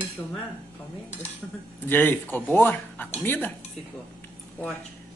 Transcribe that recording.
Filmar, comendo? E aí, ficou boa a comida? Ficou. Ótimo.